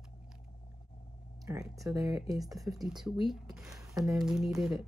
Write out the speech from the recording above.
All right, so there is the 52 week, and then we needed